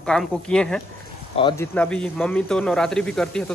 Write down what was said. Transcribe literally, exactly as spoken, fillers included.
काम को किए हैं। और जितना भी मम्मी तो नवरात्रि भी करती है तो।